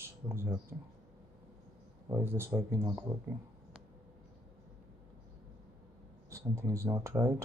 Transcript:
What is happening? Why is the swiping not working? Something is not right.